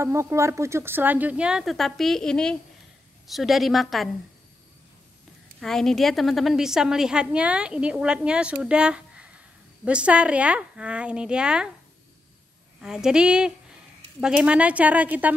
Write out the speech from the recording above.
Mau keluar pucuk selanjutnya, tetapi ini sudah dimakan. Nah, ini dia teman-teman bisa melihatnya, ini ulatnya sudah besar ya. Nah, ini dia. Nah, jadi bagaimana cara kita